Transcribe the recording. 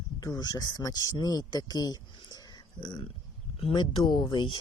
Дуже смачний такий медовий.